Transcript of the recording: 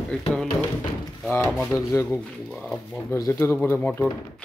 এটা হলো আমাদের যে আপনার যেটার উপরে মোটর।